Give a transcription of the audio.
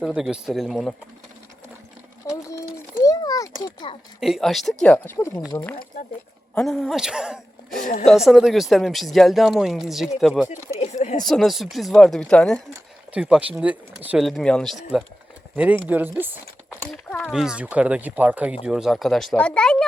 Da gösterelim onu. İngilizce var kitap. Açtık ya. Açmadık mı biz onu ya? Açmadık. Ana açma. Daha sana da göstermemişiz. Geldi ama o İngilizce kitabı. Sürpriz. Sana sürpriz vardı bir tane. Tüh, bak şimdi söyledim yanlışlıkla. Nereye gidiyoruz biz? Yukarı. Biz yukarıdaki parka gidiyoruz arkadaşlar. Odan.